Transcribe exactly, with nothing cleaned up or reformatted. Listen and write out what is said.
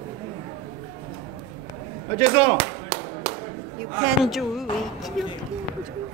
아, 죄송. You can do it. You can do it.